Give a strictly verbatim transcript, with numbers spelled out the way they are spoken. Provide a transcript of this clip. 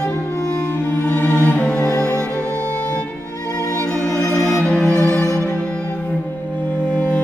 (no speech)